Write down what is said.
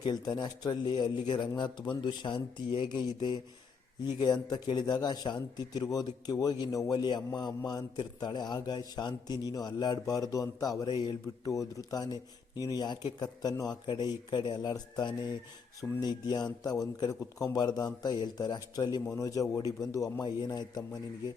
ಕೇಳ್ತಾನೆ. ಅಷ್ಟರಲ್ಲಿ ಅಲ್ಲಿಗೆ ರಂಗನಾಥ್ ಬಂದು ಶಾಂತಿ ಹೇಗೆ ಇದೆ ಹೀಗೆ ಅಂತ ಕೇಳಿದಾಗ ಶಾಂತಿ ತಿರುಗೋದಕ್ಕೆ ಹೋಗಿ ನೋವಲ್ಲಿ ಅಮ್ಮ ಅಮ್ಮ ಅಂತಿರ್ತಾಳೆ. ಆಗ ಶಾಂತಿ ನೀನು ಅಲ್ಲಾಡಬಾರ್ದು ಅಂತ ಅವರೇ ಹೇಳ್ಬಿಟ್ಟು ಹೋದ್ರು ತಾನೆ, ನೀನು ಯಾಕೆ ಕತ್ತನ್ನು ಆ ಕಡೆ ಈ ಕಡೆ ಅಲ್ಲಾಡಿಸ್ತಾನೆ ಸುಮ್ಮನೆ ಇದೆಯಾ ಅಂತ ಒಂದು ಕಡೆ ಕುತ್ಕೊಬಾರ್ದ ಅಂತ ಹೇಳ್ತಾರೆ. ಅಷ್ಟರಲ್ಲಿ ಮನೋಜ ಓಡಿ ಬಂದು ಅಮ್ಮ ಏನಾಯ್ತಮ್ಮ ನಿನಗೆ?